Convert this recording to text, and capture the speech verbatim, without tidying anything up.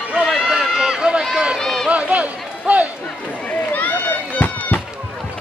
Prova il tempo, prova il tempo, vai, vai, vai!